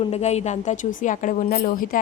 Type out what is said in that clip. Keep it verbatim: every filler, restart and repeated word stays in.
ఉండగా ఇదంతా చూసి అక్కడ ఉన్న లోహిత.